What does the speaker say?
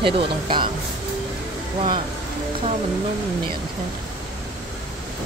ให้ดูตรงกลาง ว่าข้าวมันนุ่มเนียนแค่ไหน